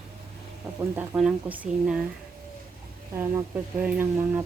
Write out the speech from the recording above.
Papunta ako ng kusina para mag-prepare ng mga